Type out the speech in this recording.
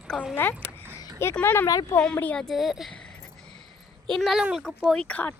இதுக்கு மேலே நம்மளால் போக முடியாது. இருந்தாலும் உங்களுக்கு போய் காட்டு.